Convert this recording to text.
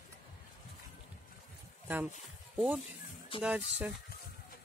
Там Обь дальше.